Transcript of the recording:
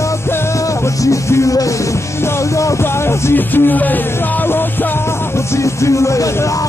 Don't care what you do, no, nobody. What you do, I won't care what you do.